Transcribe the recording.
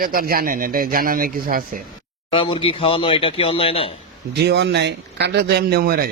এটা তো আর জানেন, এটা জানানোর কিছু আছে। মুরগি খাওয়ানো এটা কি অন্যায় না? জি অন্যায়, কাটলে তো এমনি মরে।